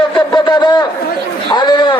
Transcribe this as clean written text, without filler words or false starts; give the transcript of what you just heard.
दादा आलेल्या.